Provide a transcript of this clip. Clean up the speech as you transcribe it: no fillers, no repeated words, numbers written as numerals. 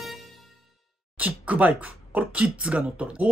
キックバイク。これキッズが乗っとる。